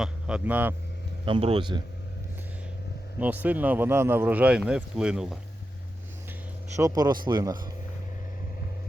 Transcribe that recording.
Одна амброзія. Но сильно вона на врожай не вплинула. Що по рослинах?